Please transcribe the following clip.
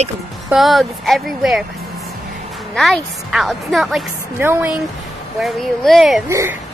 Like bugs everywhere because it's nice out. It's not like snowing where we live.